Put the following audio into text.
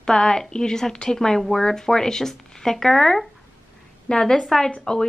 But you just have to take my word for it. It's just thicker. Now this side's always